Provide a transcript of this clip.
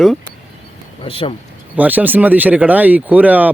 వర్షం సినిమా తీశారు ఇక్కడ. ఈ కూర.